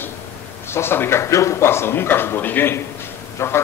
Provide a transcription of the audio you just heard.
Só saber que a preocupação nunca ajudou ninguém, já faz.